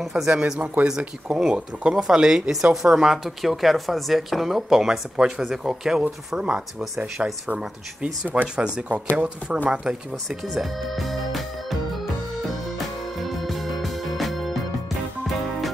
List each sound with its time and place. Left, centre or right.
0.0 s speech: centre
0.3 s speech: centre
10.5 s speech: centre
12.4 s music: centre